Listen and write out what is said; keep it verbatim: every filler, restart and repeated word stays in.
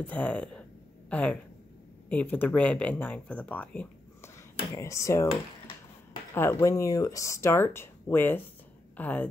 the uh, eight for the rib and nine for the body. Okay, so uh, when you start with uh,